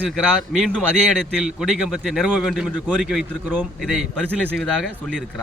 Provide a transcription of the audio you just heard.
இருக்கிறார். மீண்டும் அதே இடத்தில் கொடிக்கம்பத்தை நிறுவ வேண்டும் என்று கோரிக்கை வைத்திருக்கிறோம். இதை பரிசீலனை செய்வதாக சொல்லியிருக்கிறார்.